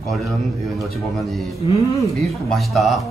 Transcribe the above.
이런 어찌 보면 이 빙수도 맛있다.